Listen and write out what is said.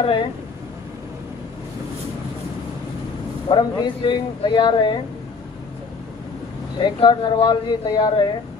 रहे। परमजीत सिंह तैयार रहे। शेखर नरवाल जी तैयार रहे।